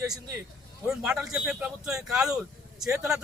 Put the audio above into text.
చేసింది. రెండు మాటలు చెప్పే ప్రభుత్వమే కాదు, చేతుల.